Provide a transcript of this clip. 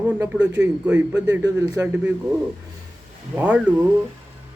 ఉన్నప్పుడు వచ్చే ఇంకో ఇబ్బంది ఏంటో తెలుసా అంటే మీకు, వాళ్ళు.